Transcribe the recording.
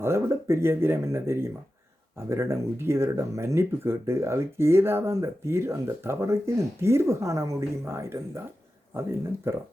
அதை விட பெரிய வீரம் என்ன தெரியுமா? அவரிடம் உரியவரிடம் மன்னிப்பு கேட்டு அதுக்கு ஏதாவது அந்த தவறுக்கு தீர்வு காண முடியுமா இருந்தால் அது இன்னும் திறம்.